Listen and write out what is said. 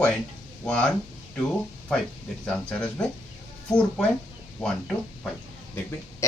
125, that is answer আসবে 4.125। দেখবে।